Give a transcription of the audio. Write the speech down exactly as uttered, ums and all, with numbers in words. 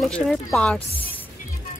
কালেকশনের পার্স।